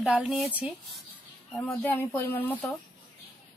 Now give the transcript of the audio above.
ডাল নিয়েছি, এর মধ্যে আমি পরিমাণ মতো।